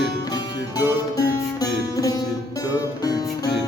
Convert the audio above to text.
2, 4, 3, 1, 2, 4, 3, 1.